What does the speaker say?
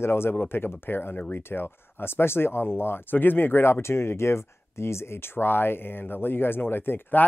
That I was able to pick up a pair under retail, especially on launch. So it gives me a great opportunity to give these a try and let you guys know what I think. That